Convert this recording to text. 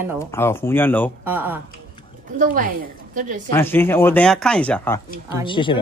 楼。啊，红园楼。啊啊。楼外人，搁这。啊，行行，我等下看一下哈。啊，谢谢。